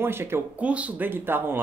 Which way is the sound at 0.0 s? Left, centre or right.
Right.